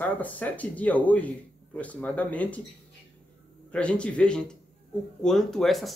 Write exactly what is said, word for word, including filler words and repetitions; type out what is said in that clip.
Sete dias hoje, aproximadamente, pra gente ver, gente, o quanto essa